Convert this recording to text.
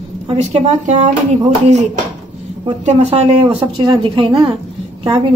अब इसके बाद क्या भी नहीं, बहुत ईजी, उतने मसाले वो सब चीज़ें दिखाई ना, क्या भी।